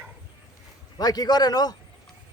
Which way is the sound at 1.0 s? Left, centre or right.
Left.